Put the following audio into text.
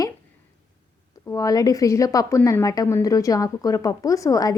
Already ఫ్రిడ్జ్లో పప్పు ఉందన్నమాట, ముందు రోజు ఆకుకూర పప్పు. సో అది.